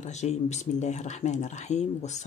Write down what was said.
الرجيم. بسم الله الرحمن الرحيم.